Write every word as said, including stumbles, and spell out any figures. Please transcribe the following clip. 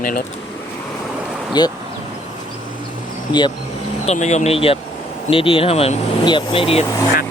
ในรถ เยอะ เหยียบต้นมะยมนี่เหยียบดีๆนะมันเหยียบไม่ดีหัก